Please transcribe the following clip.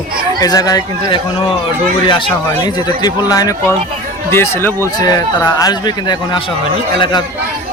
এই জায়গায় কিন্তু এখনও ডুবুরি আসা হয়নি, যেটা 999-এ কল দিয়েছিল, বলছে তারা আসবে, কিন্তু এখনও আসা হয়নি। এলাকার।